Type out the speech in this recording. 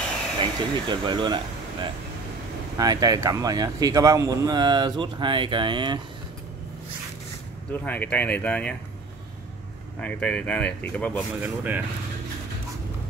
Đánh trứng thì tuyệt vời luôn ạ. Đấy. Hai tay cắm vào nhá. Khi các bác muốn rút hai cái tay này ra nhé, hai cái tay này ra này thì các bác bấm vào cái nút này.